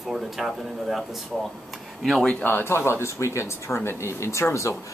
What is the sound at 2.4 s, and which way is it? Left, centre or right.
Speech, left.